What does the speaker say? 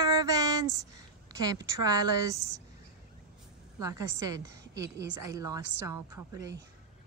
Caravans, camper trailers. Like I said, it is a lifestyle property.